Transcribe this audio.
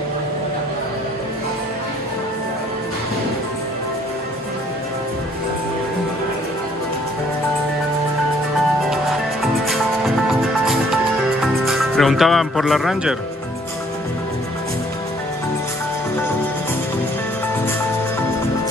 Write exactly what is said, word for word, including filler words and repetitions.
Preguntaban por la Ranger.